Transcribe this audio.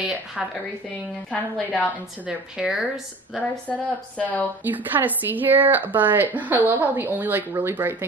I have everything kind of laid out into their pairs that I've set up. So you can kind of see here, but I love how the only like really bright thing